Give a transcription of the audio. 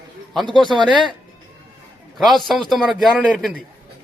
అందుకోసమనే క్రాస్ సంస్థ మన జ్ఞానం నేర్పింది.